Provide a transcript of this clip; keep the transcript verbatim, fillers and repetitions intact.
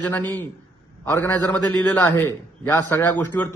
जणांनी ऑर्गनायझरमध्ये लिहिलेलं आहे. या सगळ्या गोष्टीवर.